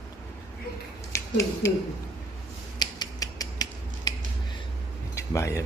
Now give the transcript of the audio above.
ଏଠି ବାୟା।